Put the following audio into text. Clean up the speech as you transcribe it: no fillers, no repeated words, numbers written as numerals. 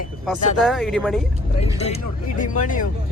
ഫസ്റ്റത്തെ ഇടിമണി. ഇടിമണിയോ?